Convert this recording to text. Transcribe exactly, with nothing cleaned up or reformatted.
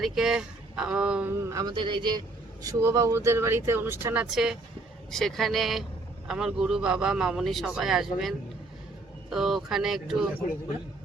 তারিখে আমাদের এই যে শুভবাবুদের বাড়িতে অনুষ্ঠান আছে, সেখানে আমার গুরু বাবা মামনি সবাই আসবেন। তো ওখানে একটু।